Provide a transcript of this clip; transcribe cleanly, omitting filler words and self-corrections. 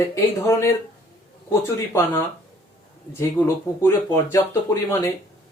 এই ধরনের কচুরিপানা যেগুলো পুকুরে পর্যাপ্ত পরিমাণে।